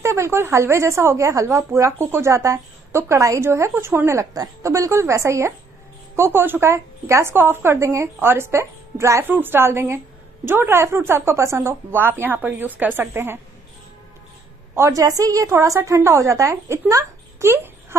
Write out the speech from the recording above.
तो बिल्कुल हलवे जैसा हो गया, हलवा पूरा कुक हो जाता है तो कढ़ाई जो है वो छोड़ने लगता है, तो बिल्कुल वैसा ही है। कुक हो चुका है, गैस को ऑफ कर देंगे और इस पे ड्राई फ्रूट्स डाल देंगे। जो ड्राई फ्रूट्स आपको पसंद हो वो आप यहाँ पर यूज कर सकते हैं। और जैसे ही ये थोड़ा सा ठंडा हो जाता है, इतना कि